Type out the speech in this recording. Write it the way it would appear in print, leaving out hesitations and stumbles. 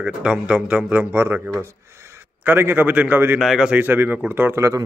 धम धम धम धम भर रखे बस। करेंगे कभी तो इनका भी दिन आएगा सही से। अभी मैं कुर्ता और लेता हूँ।